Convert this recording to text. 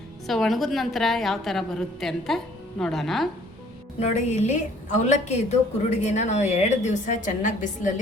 So ಒಣಗಿದ ನಂತರ ಯಾವ ಥರ ಬರುತ್ತೆ ಅಂತ ನೋಡೋಣ. ನೋಡಿ, ಇಲ್ಲಿ ಅವಲಕ್ಕಿ ಇದ್ದು ಕುರುಡಿಗೆನ ನಾವು 2 ದಿವಸ ಚೆನ್ನಾಗಿ ಬಿಸಿಲಲ್ಲಿ.